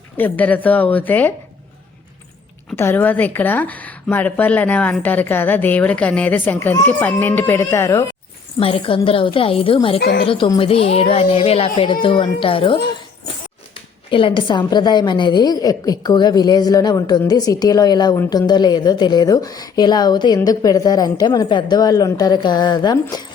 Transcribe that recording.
ఇద్దరితో అవుతే. తరువాత ఇక్కడ మడపర్లు అనేవి అంటారు కదా, దేవుడికి అనేది సంక్రాంతికి 12 పెడతారు. మరికొందరు అయితే 5, మరికొందరు 9, 7 అనేవి ఇలా పెడుతూ ఉంటారు. ఇలాంటి సాంప్రదాయం అనేది ఎక్కువగా విలేజ్లోనే ఉంటుంది. సిటీలో ఇలా ఉంటుందో లేదో తెలియదు. ఇలా అవుతే ఎందుకు పెడతారంటే మన పెద్దవాళ్ళు ఉంటారు కదా.